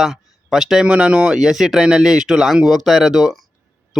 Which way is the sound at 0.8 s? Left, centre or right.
Centre.